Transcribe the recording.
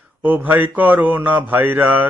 ও ভাই corona virus.